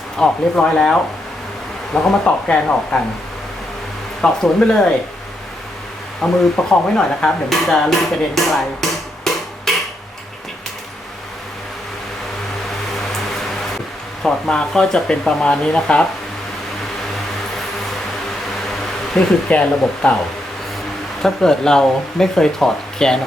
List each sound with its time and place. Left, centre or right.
0.2 s speech: centre
4.2 s speech: centre
6.2 s speech: centre
8.4 s a sound: centre
14.2 s speech: centre
19.5 s speech: centre
21.2 s speech: centre